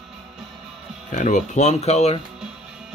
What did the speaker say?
Kind of a plum color.